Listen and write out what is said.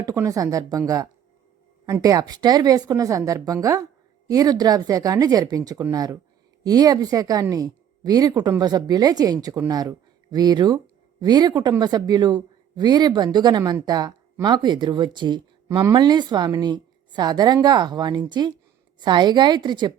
కట్టుకున్న సందర్భంగా, అంటే అప్స్టైర్ వేసుకున్న సందర్భంగా ఈ రుద్రాభిషేకాన్ని జరిపించుకున్నారు. ఈ అభిషేకాన్ని వీరి కుటుంబ సభ్యులే చేయించుకున్నారు. వీరు, వీరి కుటుంబ సభ్యులు, వీరి బంధుగణమంతా మాకు ఎదురువచ్చి మమ్మల్ని స్వామిని సాదరంగా ఆహ్వానించి సాయిగాయత్రి.